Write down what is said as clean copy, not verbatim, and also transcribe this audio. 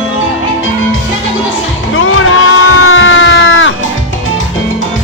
Luna!